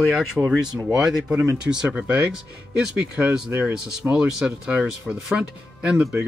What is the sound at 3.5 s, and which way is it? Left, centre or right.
Speech, right.